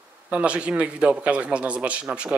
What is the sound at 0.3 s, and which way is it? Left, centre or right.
Speech, centre.